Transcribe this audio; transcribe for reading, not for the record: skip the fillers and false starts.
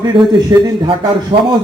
হয়েছে সেদিন ঢাকার সমস্ত।